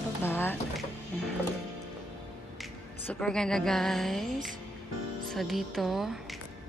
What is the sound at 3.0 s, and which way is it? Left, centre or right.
Music, centre.